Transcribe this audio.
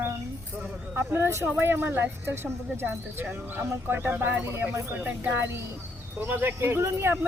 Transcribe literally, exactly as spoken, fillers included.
আপনারা সবাই আমার লাইফস্টাইল সম্পর্কে জানতে চান, আমার কয়টা বাড়ি, আমার কয়টা গাড়ি, এগুলো নিয়ে আপনারা।